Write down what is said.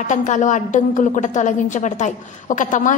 ఆటంకాలు, అడ్డంకులు కూడా తొలగించబడతాయి. ఒక